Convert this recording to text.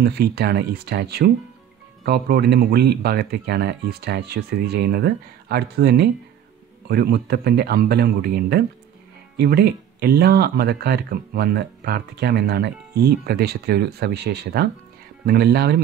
ഫീറ്റാണ് ഈ statue. Top റോഡിന്റെ മുകളിൽ ഭാഗത്തേക്കാണ് ഈ സ്റ്റാച്ചു സ്ഥിതി ചെയ്യുന്നത്. അടുത്തു തന്നെ ഒരു മുത്തപ്പന്റെ അമ്പലം കൂടിയുണ്ട്. ഇവിടെ എല്ലാ മതക്കാർക്കും വന്ന് പ്രാർത്ഥിക്കാമെന്നാണ് ഈ പ്രദേശത്തിലെ ഒരു സവിശേഷത. നിങ്ങളെല്ലാവരും.